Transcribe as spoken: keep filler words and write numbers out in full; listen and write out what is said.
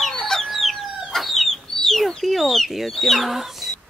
ピヨピヨって言ってます。